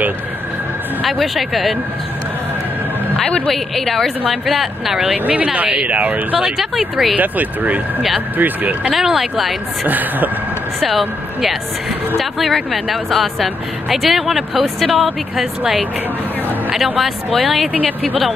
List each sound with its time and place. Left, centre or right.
1.0 s speech: centre
3.5 s speech: centre
5.2 s speech: right
6.4 s speech: centre
7.2 s speech: right
8.9 s speech: centre
9.8 s speech: right
10.8 s speech: centre
16.7 s speech: centre